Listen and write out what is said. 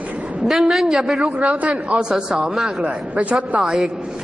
ดังนั้นอย่าไปรุกเร้าท่านอสสมากเลย ไปชดต่ออีก